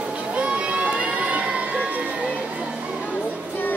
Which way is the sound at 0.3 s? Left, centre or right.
Right.